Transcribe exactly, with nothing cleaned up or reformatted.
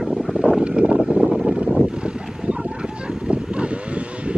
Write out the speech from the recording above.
(no speech)